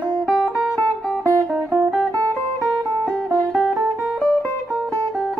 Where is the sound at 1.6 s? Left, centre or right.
Centre.